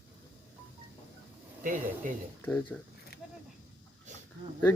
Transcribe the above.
तेज आहे, तेज आहे. तेच आहे.